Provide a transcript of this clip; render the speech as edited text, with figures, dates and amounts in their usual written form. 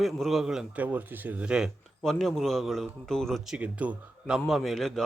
ಮೃಗಗಳಂತೆ ವರ್ತಿಸಿದರೆ ವನ್ಯಮೃಗಗಳಂತೂ ರೊಚ್ಚಿಗೆದ್ದು ನಮ್ಮ ಮೇಲೆ.